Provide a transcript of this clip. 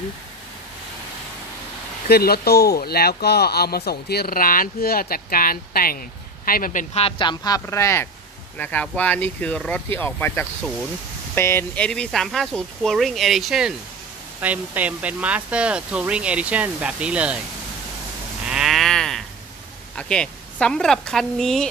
ขึ้นรถตู้แล้วก็เอามาส่งที่ร้านเพื่อจัดการแต่งให้มันเป็นภาพจำภาพแรกนะครับ ว่านี่คือรถที่ออกมาจากศูนย์เป็น ADV 350 Touring Edition เต็มเต็มเป็น Master Touring Edition แบบนี้เลย โอเคสำหรับคันนี้